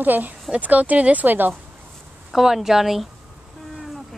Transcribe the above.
Okay, let's go through this way though. Come on, Johnny. Okay.